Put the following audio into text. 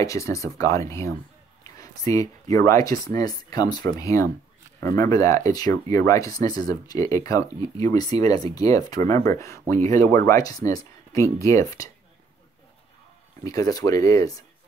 Righteousness of God in Him. See, your righteousness comes from Him. Remember that. It's your righteousness is you receive it as a gift. Remember, when you hear the word righteousness, think gift, because that's what it is.